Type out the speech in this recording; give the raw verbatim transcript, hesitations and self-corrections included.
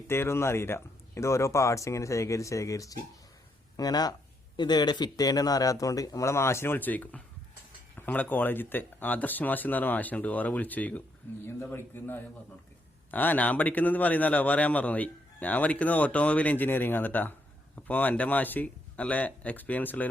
ചെയ്യലൊന്നും അറിയില്ല. ഇത് ഓരോ പാർട്സ് ഇങ്ങനെ ശേഖരിച്ച് ശേഖരിച്ച് അങ്ങനെ ഇത് എവിടെ ഫിറ്റ് ചെയ്യേണ്ടതെന്ന് അറിയാത്തതുകൊണ്ട് നമ്മളെ മാഷിനെ വിളിച്ചു ചോദിക്കും. നമ്മളെ കോളേജിലത്തെ ആദർശ മാഷ് എന്ന് പറഞ്ഞ മാഷുണ്ട്, ഓറെ വിളിച്ചു ചോദിക്കും. നീ എന്താ പഠിക്കുന്ന ആദ്യം പറഞ്ഞു കൊടുക്ക്. ആ, ഞാൻ പഠിക്കുന്നത് പറയുന്നല്ലോ, പറയാൻ മറന്നുപോയി. ഞാൻ പഠിക്കുന്നത് ഓട്ടോമൊബൈൽ എഞ്ചിനീയറിംഗ് ആണ് കേട്ടാ. അപ്പോൾ എന്റെ മാഷ് നല്ല എക്സ്പീരിയൻസ് ഉള്ള.